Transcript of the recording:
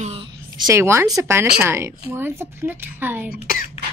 Say "Once upon a time." Once upon a time.